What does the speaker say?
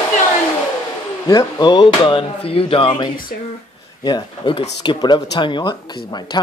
Done. Yep, all done for you, Dommy. Thank you, sir. Yeah, you can skip whatever time you want, because my time.